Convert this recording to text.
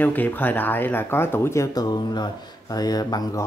Theo kịp thời đại là có tủ treo tường rồi bằng gỗ.